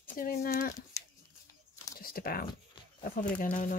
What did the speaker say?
Doing that. Just about. I'm probably going to annoy.